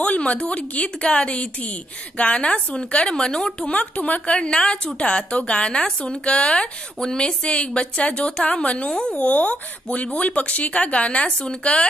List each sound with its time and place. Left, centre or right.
0.0 s a woman's voice: left